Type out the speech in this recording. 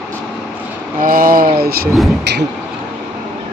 Hayi, shit.